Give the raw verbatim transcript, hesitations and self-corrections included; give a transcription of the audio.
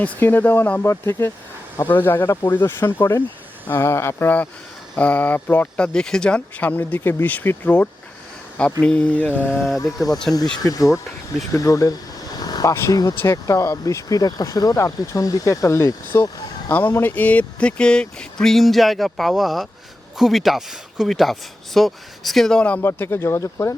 স্ক্রিনে দেওয়া নাম্বার থেকে আপনারা জায়গাটা পরিদর্শন করেন, আপনারা প্লটটা দেখে যান। সামনের দিকে বিশ ফিট রোড আপনি দেখতে পাচ্ছেন, বিশ ফিট রোড, বিশ ফিট রোডের পাশেই হচ্ছে একটা বিশ ফিট এক পাশে রোড, আর পিছন দিকে একটা লেক। সো আমার মনে হয় এর থেকে প্রিম জায়গা পাওয়া খুবই টাফ, খুবই টাফ। সো স্ক্রিনে দেওয়া নাম্বার থেকে যোগাযোগ করেন।